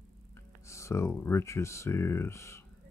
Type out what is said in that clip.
So Richard Sears.